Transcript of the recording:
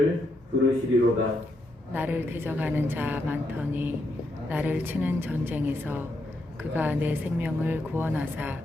부르시리로다. 나를 대적하는 자 많더니 나를 치는 전쟁에서 그가 내 생명을 구원하사.